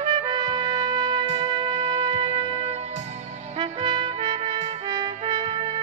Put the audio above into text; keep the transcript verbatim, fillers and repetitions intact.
(no speech)